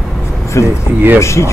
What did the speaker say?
Field.